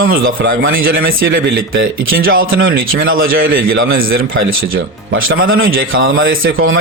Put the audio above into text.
Videomuzda fragman incelemesiyle birlikte ikinci altın önlüğü kimin alacağıyla ilgili analizlerimi paylaşacağım. Başlamadan önce kanalıma destek olmak